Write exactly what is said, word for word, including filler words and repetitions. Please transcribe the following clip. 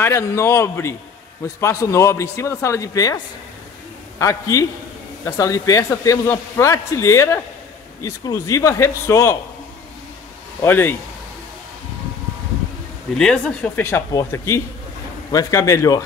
Área nobre, um espaço nobre em cima da sala de peça. Aqui na sala de peça temos uma prateleira exclusiva Repsol. Olha aí. Beleza? Deixa eu fechar a porta aqui, vai ficar melhor.